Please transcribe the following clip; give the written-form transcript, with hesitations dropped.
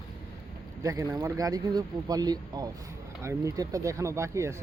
দেখেন আমার গাড়ি কিন্তু প্রপারলি অফ, আর মিটারটা দেখানো বাকি আছে।